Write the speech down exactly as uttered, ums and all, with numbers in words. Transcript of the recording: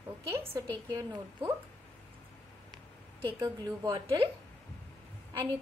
Okay, so take your notebook, take a glue bottle and you